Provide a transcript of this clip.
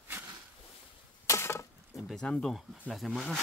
Empezando la semana.